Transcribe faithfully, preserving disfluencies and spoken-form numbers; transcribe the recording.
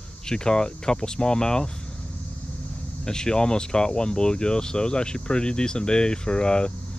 She caught a couple smallmouth, and she almost caught one bluegill. So it was actually a pretty decent day for uh,